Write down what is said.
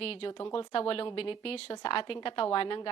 Video tungkol sa walong benepisyo sa ating katawan ng